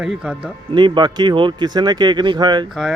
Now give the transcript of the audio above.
ہی کھادا۔ نہیں، باقی ہور کسے نے کیک نہیں کھایا جی؟ کھایا۔